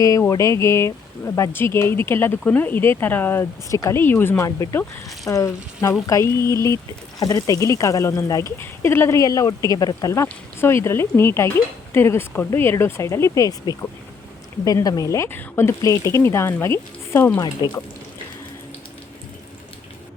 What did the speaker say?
ವಡೆಗೆ, ಬಜ್ಜಿಗೆ, ಇದಕ್ಕೆಲ್ಲದಕ್ಕೂ ಇದೇ ಥರ ಸ್ಟಿಕ್ಕಲ್ಲಿ ಯೂಸ್ ಮಾಡಿಬಿಟ್ಟು ನಾವು ಕೈಲಿ ಆದರೆ ತೆಗಿಲಿಕ್ಕಾಗಲ್ಲ ಒಂದೊಂದಾಗಿ. ಇದರಲ್ಲಾದರೆ ಎಲ್ಲ ಒಟ್ಟಿಗೆ ಬರುತ್ತಲ್ವ? ಸೊ ಇದರಲ್ಲಿ ನೀಟಾಗಿ ತಿರುಗಿಸ್ಕೊಂಡು ಎರಡೂ ಸೈಡಲ್ಲಿ ಬೇಯಿಸಬೇಕು. ಬೆಂದ ಮೇಲೆ ಒಂದು ಪ್ಲೇಟಿಗೆ ನಿಧಾನವಾಗಿ ಸರ್ವ್ ಮಾಡಬೇಕು.